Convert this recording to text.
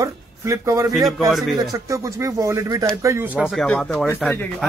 और flip cover भी है, पैसे भी रख सकते हो, कुछ भी वॉलेट भी टाइप का यूज कर सकते हो। Wallet type.